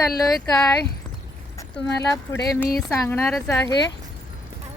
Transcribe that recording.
चाललोय काय तुम्हाला पुढे मी सांगणारच आहे.